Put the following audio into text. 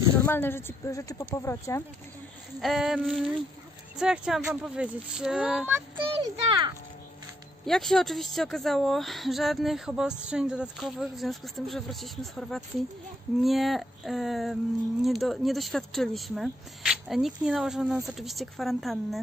Normalne rzeczy po powrocie. Co ja chciałam Wam powiedzieć? Matylda! Jak się oczywiście okazało, żadnych obostrzeń dodatkowych w związku z tym, że wróciliśmy z Chorwacji, nie doświadczyliśmy. Nikt nie nałożył na nas oczywiście kwarantanny.